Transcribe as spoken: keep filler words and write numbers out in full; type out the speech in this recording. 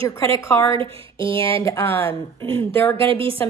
Your credit card, and um, there are gonna be some